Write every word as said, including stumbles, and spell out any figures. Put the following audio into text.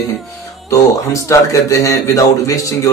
हैं। तो हम स्टार्ट करते हैं without wasting.